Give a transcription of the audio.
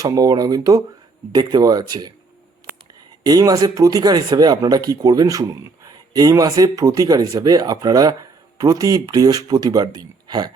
সম্ভাবনাও কিন্তু দেখতে পাওয়া যাচ্ছে। এই মাসে প্রতিকার হিসেবে আপনারা কি করবেন শুনুন। এই মাসে প্রতিকার হিসেবে আপনারা প্রতি বৃহস্পতিবার দিন, হ্যাঁ।